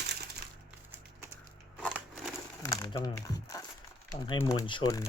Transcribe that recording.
ต้องให้มวลชน